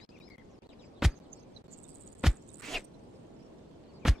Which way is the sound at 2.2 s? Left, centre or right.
Centre.